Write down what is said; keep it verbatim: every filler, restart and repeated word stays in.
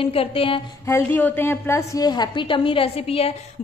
करते हैं, हेल्दी होते हैं, प्लस ये happy tummy recipe है।